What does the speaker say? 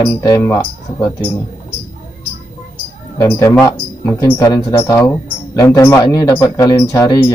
Lem tembak seperti ini. Lem tembak mungkin kalian sudah tahu. Lem tembak ini dapat kalian cari.